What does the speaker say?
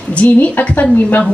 ديني أكثر مما هو.